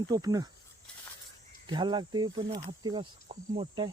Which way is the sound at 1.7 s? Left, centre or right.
Centre.